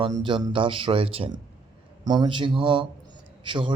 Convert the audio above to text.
রঞ্জন দাস রয়েছেন। ময়মনসিংহ শহর।